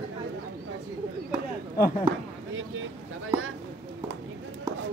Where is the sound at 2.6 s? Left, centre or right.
Right.